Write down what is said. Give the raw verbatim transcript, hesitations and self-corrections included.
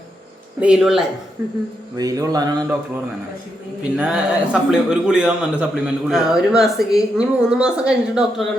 വെയിലുള്ള വെയിൽ കൊള്ളാനാണ് ഡോക്ടർ പറഞ്ഞത്. പിന്നെ സപ്ലി ഒരു ഗുളിക തന്നിട്ടുണ്ട്, സപ്ലിമെന്റ് ഗുളിക. ആ, ഒരു മാസത്തേക്ക്. ഇനി മൂന്ന് മാസം കഴിഞ്ഞിട്ട് ഡോക്ടറെ.